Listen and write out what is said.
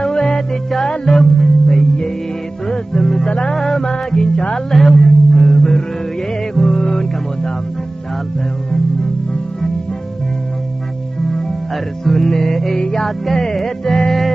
ወጥቻለሁ፣ በኢየሱስ ስም ሰላም አግኝቻለሁ። ክብር ይሁን ከሞት አምልጫለሁ። እርሱን እያስቀደም።